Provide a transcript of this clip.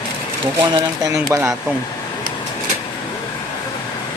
Kukuha na lang tayo ng balatong.